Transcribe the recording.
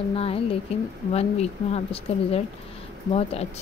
ना आए, लेकिन 1 वीक में आप इसका रिज़ल्ट बहुत अच्छा।